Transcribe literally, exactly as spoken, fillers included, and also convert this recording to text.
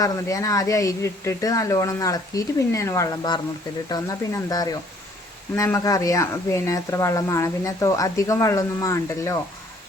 പാർന്നിട്ട് ഞാൻ ആദ്യം അരി ഇട്ടിട്ട് നല്ലോണം ഒന്ന് ഇളക്കിയിട്ട് പിന്നെയാണ് വെള്ളം പാർന്ന് കൊടുക്കൽ കേട്ടോ. എന്നാൽ പിന്നെ എന്താ അറിയോ, നമുക്കറിയാം പിന്നെ എത്ര വെള്ളം വേണം. പിന്നെ അധികം വെള്ളമൊന്നും വേണ്ടല്ലോ.